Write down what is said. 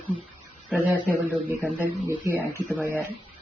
ప్రజాసేవలో మీకే అంకితమయ్యారు.